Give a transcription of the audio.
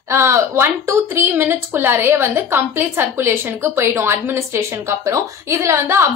1 to 3 மினிட்ஸ்க்குள்ளாரே வந்து complete சர்க்குலேஷனுக்கு போயிடும் அட்மினிஸ்ட்ரேஷனுக்கு அப்புறம். இதுல வந்து.